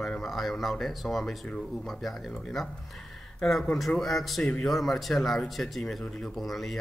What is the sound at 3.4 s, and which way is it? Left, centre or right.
Speech, centre.